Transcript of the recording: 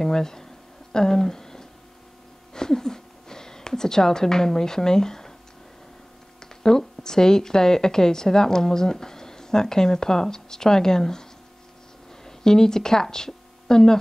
With. It's a childhood memory for me. Oh, see, okay, so that one wasn't, that came apart. Let's try again. You need to catch enough.